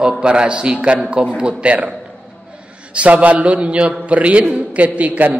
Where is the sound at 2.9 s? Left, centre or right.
Right.